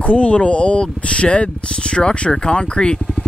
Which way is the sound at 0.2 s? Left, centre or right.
Left.